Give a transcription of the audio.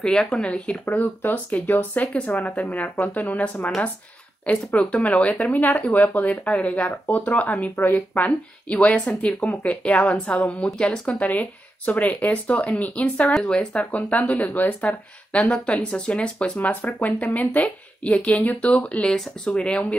Con elegir productos que yo sé que se van a terminar pronto, en unas semanas este producto me lo voy a terminar y voy a poder agregar otro a mi Project Pan y voy a sentir como que he avanzado mucho. Ya les contaré sobre esto en mi Instagram, les voy a estar contando y les voy a estar dando actualizaciones pues más frecuentemente, y aquí en YouTube les subiré un video.